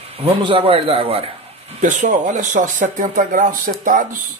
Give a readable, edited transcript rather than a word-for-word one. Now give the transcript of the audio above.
Vamos aguardar agora. Pessoal, olha só, 70 graus setados.